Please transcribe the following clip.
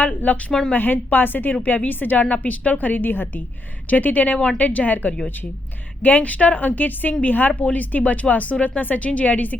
લક્ષ્મણ મહેંત પાસેથી રૂપિયા 20,000ના પિસ્ટલ ખરીદી હતી, જેથી તેને વોન્ટેડ જાહેર કર્યો છે. ગેંગસ્ટર અંકિત સિંહ બિહાર પોલીસથી બચવા સુરતના સચિન જીઆઈડીસી.